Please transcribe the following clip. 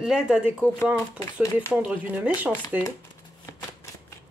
L'aide à des copains pour se défendre d'une méchanceté.